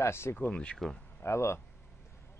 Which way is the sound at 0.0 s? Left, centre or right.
Left.